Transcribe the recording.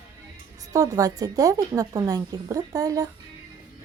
129 на тоненьких бретелях.